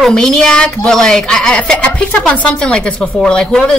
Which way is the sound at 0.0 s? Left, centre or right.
Centre.